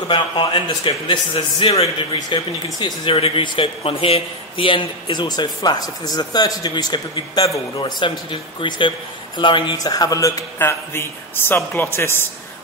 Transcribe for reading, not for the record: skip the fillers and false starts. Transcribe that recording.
About our endoscope, and this is a 0 degree scope, and you can see it's a 0 degree scope on here. The end is also flat. If this is a 30 degree scope, it would be beveled, or a 70 degree scope, allowing you to have a look at the subglottis.